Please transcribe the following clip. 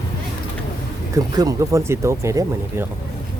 ครึมๆ คือฝนสิตกนี่เด้มื้อนี้พี่น้อง